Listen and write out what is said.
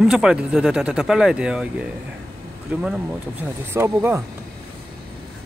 엄청 빨라야 돼. 빨라야 돼요, 이게. 그러면은 뭐 엄청나죠. 서브가.